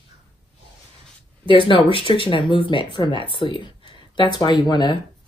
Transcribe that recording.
There's no restriction of movement from that sleeve. That's why you want to